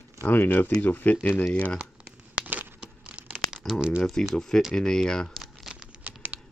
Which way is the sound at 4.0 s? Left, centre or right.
Centre.